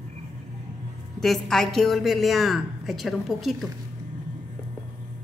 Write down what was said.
Entonces hay que volverle a echar un poquito.